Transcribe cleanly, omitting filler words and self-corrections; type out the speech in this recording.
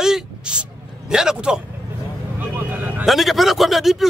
Hii nienda kutoa. Na ningependa kuambia DP.